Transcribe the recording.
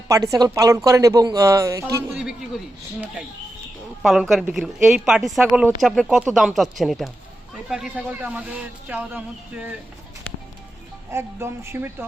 পাটি ছাগল পালন করেন এবং কি পালন করি, বিক্রি করি, দুটোটাই। পালন করেন, বিক্রি করেন। এই পাটি ছাগল হচ্ছে আপনি কত দাম চাচ্ছেন এটা? এই পাটি ছাগলটা আমাদের চাওয়া দাম হচ্ছে একদম সীমিত।